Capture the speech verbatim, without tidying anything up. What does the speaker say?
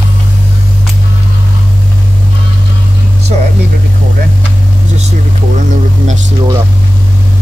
It's alright, leave it recording. You just see recording, then we've messed it all up.